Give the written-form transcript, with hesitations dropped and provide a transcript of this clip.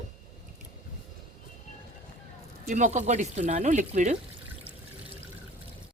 ఈ మొక్కకు కూడా ఇస్తున్నాను లిక్విడ్.